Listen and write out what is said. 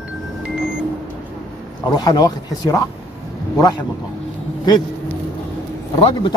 أروح أنا واخد حسيراع ورايح المطار كده. الراجل بتاع.